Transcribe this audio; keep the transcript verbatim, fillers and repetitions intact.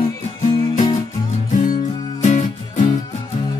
(no speech)